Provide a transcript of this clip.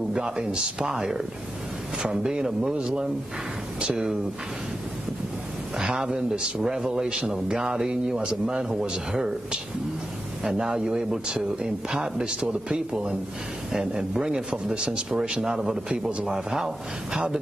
Got inspired from being a Muslim to having this revelation of God in you as a man who was hurt, and now you're able to impart this to other people and bringing forth this inspiration out of other people's life. How did